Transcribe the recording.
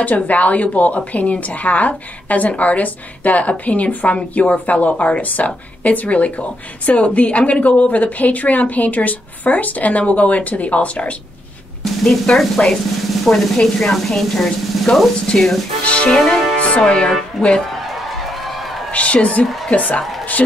A valuable opinion to have as an artist, the opinion from your fellow artists. So it's really cool. So I'm going to go over the Patreon painters first, and then we'll go into the All-Stars. The third place for the Patreon painters goes to Shannon Sawyer with Shizukusa.